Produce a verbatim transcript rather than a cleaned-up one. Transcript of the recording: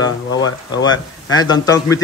Ouais, ouais, ouais. Hein, dans le temps que